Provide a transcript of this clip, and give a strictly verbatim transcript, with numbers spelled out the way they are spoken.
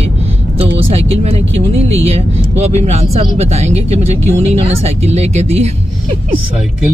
तो साइकिल मैंने क्यों नहीं ली है, वो अब इमरान साहब भी बताएंगे कि मुझे क्यों नहीं इन्होंने साइकिल लेके दी। साइकिल।